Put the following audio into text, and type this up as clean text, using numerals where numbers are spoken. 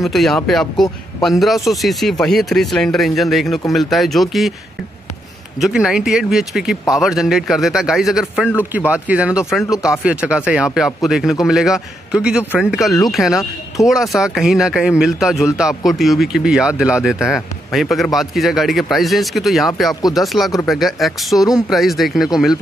तो यहाँ पे आपको 1500 सीसी वही 3 सिलेंडर इंजन देखने को मिलता है जो कि 98 bhp की पावर जनरेट कर देता है। गाइज अगर फ्रंट लुक की बात की जाए ना तो फ्रंट लुक काफ़ी अच्छा खासा यहाँ पे आपको देखने को मिलेगा, क्योंकि जो फ्रंट का लुक है ना थोड़ा सा कहीं ना कहीं मिलता जुलता आपको TUV की भी याद दिला देता है। वहीं पर अगर बात की जाए गाड़ी के प्राइस रेंज की तो यहाँ पे आपको 10 लाख रुपए का ex showroom price देखने को मिल।